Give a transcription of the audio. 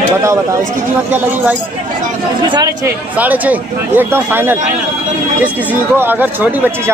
बताओ बताओ इसकी कीमत क्या लगी भाई? इसकी 6.5। 6.5 एकदम फाइनल। जिस किसी को अगर छोटी बच्ची।